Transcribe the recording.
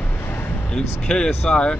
It's KSI.